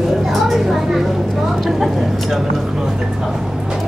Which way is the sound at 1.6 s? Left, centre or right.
Centre.